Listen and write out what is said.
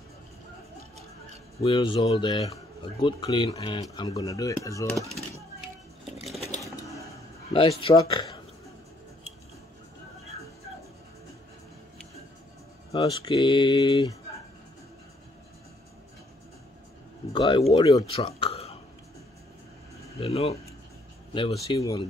Wheels all there, a good clean, and I'm gonna do it as well. Nice truck. Huskee Guy Warrior truck. Don't know, never seen one.